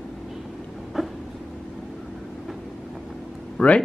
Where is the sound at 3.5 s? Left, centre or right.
Left.